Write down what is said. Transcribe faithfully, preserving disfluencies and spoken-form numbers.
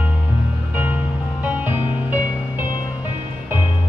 (no speech)